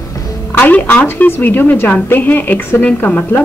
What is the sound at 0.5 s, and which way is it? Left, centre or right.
A woman's voice, left.